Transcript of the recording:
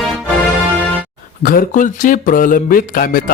घरकुलची प्रलंबित कामे.